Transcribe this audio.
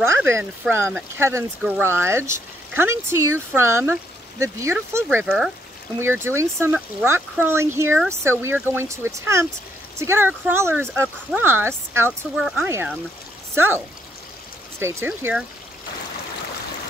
Robin from Kevin's Garage, coming to you from the beautiful river, and we are doing some rock crawling here, so we are going to attempt to get our crawlers across out to where I am. So stay tuned here.